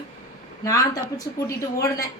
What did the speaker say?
நான் தப்பிச்சு கூட்டிகிட்டு ஓடினேன்.